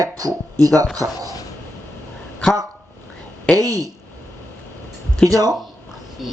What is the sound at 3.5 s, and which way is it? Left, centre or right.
Speech, right.